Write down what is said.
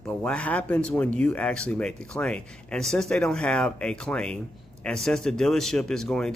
But what happens when you actually make the claim? And since they don't have a claim, and since the dealership is going